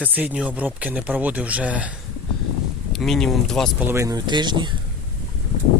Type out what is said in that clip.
Інсектицидні обробки не проводив вже мінімум 2,5 тижні.